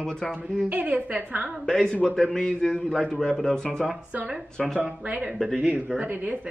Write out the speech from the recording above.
What time it is? It is that time. Basically, what that means is we like to wrap it up sometime. Sooner. Sometime. Later. But it is, girl. But it is that